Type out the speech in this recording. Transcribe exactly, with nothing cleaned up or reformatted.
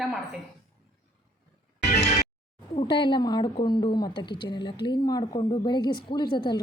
ಮಾಡ್ತೀನಿ. ಊಟ ಎಲ್ಲ ಮಾಡಿಕೊಂಡು ಮತ್ತು ಕಿಚನ್ ಎಲ್ಲ ಕ್ಲೀನ್ ಮಾಡಿಕೊಂಡು, ಬೆಳಗ್ಗೆ ಸ್ಕೂಲ್ ಇರ್ತೈತಲ್ಲ.